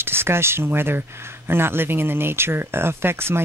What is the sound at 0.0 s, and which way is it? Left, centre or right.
Speech, right.